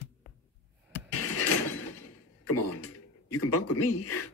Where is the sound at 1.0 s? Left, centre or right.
Left.